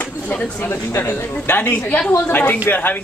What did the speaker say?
Let them sing. Danny, You have to hold the mic. I think we are having.